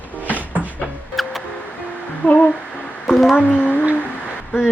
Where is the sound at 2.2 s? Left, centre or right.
Left.